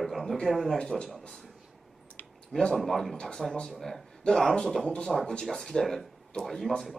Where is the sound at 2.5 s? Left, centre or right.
Centre.